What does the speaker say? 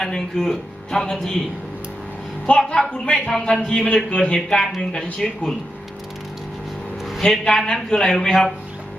หนึ่งคือทำทันที เพราะถ้าคุณไม่ทำทันทีมันจะเกิดเหตุการณ์หนึ่งกับชีวิตคุณ เหตุการณ์นั้นคืออะไรรู้ไหมครับ?